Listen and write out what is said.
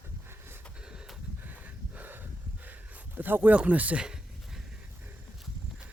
1970။